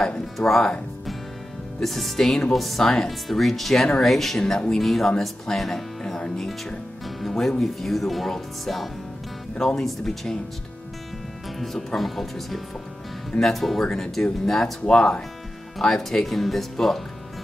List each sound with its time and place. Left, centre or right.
0.0 s music: centre
1.8 s speech: centre
11.6 s speech: centre